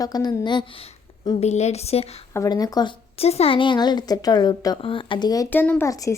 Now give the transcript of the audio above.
ഒക്കെ നിന്ന് ബില്ലടിച്ച് അവിടെ നിന്ന് കുറച്ച് സാധനം ഞങ്ങൾ എടുത്തിട്ടുള്ളൂ കേട്ടോ. അധികമായിട്ടൊന്നും പർച്ചേസ്.